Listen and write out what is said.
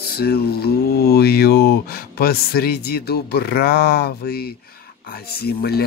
Целую посреди дубравы, а земля.